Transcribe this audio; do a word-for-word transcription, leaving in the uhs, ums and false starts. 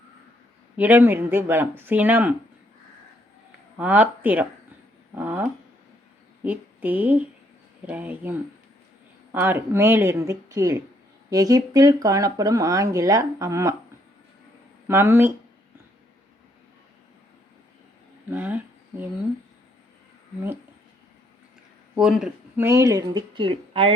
இடமிருந்து வலம். சினம், ஆத்திரம். ஆ இத்திரயும். ஆறு. மேலிருந்து கீழ். எகிப்தில் காணப்படும் ஆங்கில அம்மா. மம்மி. ம இம் மி. ஒன்று. மேலிருந்து கீழ்.